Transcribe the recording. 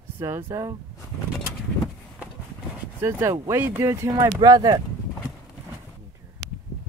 Zozo? Zozo, what are you doing to my brother?